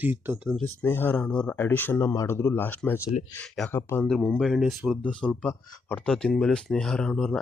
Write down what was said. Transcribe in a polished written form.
ಇತ್ತು ಅಂತಂದರೆ ಸ್ನೇಹ ರಾಣವ್ರನ್ನ ಅಡಿಷನ್ನ ಮಾಡಿದ್ರು ಲಾಸ್ಟ್ ಮ್ಯಾಚಲ್ಲಿ. ಯಾಕಪ್ಪ ಅಂದರೆ ಮುಂಬೈ ಇಂಡಿಯನ್ಸ್ ವಿರುದ್ಧ ಸ್ವಲ್ಪ ಹೊಡೆತ ತಿಂದಮೇಲೆ ಸ್ನೇಹ ರಾಣವ್ರನ್ನ.